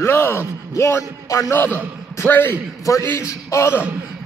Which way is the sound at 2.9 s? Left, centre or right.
Left.